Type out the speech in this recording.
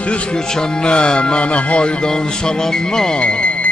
Tiz köçənnə məni haydan salanlar.